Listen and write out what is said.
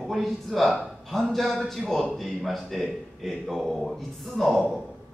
ここに実はパンジャーブ地方って言いまして、5つの